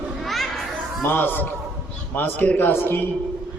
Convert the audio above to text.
Mask. মাস্কের কাজ কি?